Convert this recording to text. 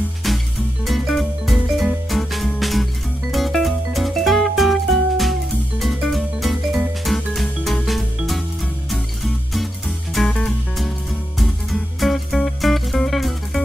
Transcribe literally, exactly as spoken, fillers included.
(no speech)